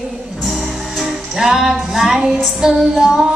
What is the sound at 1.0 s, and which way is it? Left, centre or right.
Music, centre.